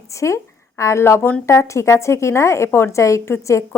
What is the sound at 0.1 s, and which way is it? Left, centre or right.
A woman's voice, left.